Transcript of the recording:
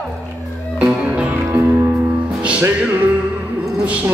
Shake it loose.